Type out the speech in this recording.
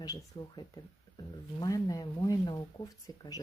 Каже, слухайте, в мене мої науковці, каже,